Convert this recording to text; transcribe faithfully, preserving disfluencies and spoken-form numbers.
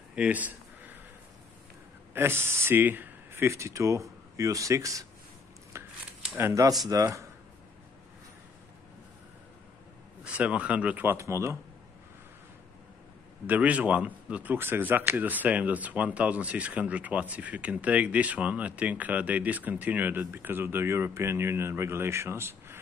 Is S C fifty-two U six, and that's the seven hundred watt model. There is one that looks exactly the same, that's one thousand six hundred watts. If you can take this one, I think uh, they discontinued it because of the European Union regulations.